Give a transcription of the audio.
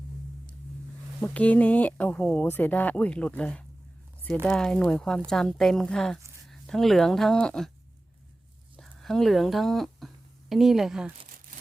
เมื่อกี้นี้ โอ้โห เสียดาย อุ้ย หลุดเลย เสียดายหน่วยความจำเต็มค่ะ ทั้งเหลืองทั้ง เหลืองทั้ง ไอ้นี่เลยค่ะ